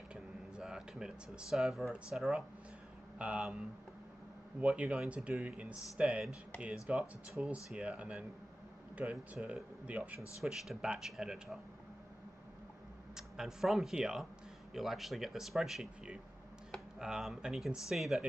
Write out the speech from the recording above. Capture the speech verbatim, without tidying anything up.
And uh, commit it to the server, et cetera. Um, what you're going to do instead is go up to Tools here and then go to the option Switch to Batch Editor. And from here, you'll actually get the spreadsheet view. Um, and you can see that